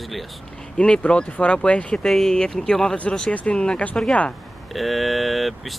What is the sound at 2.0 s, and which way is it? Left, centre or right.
Speech, centre.